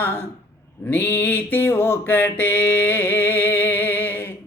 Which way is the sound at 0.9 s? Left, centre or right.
Left.